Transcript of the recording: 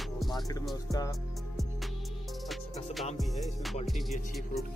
और मार्केट में उसका अच्छा खासा दाम भी है। इसमें क्वालिटी भी अच्छी है फ्रूट।